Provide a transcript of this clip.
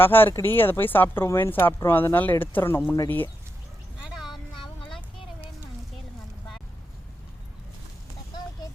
அழகாக இருக்குடி, அதை போய் சாப்பிட்ருவோமேன்னு சாப்பிட்ருவோம். அதனால எடுத்துடணும் முன்னாடியே. மேடம், அவங்கெல்லாம் கீரை வேணுமான்னு கேளுங்க. அந்த அக்காவை கேட்டு.